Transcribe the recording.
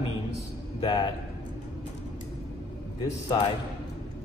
Means that this side